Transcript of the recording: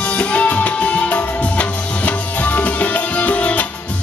(no speech)